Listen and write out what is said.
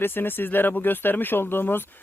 Sizlere bu göstermiş olduğumuz.